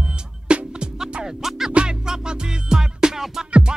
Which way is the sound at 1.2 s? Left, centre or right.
Centre.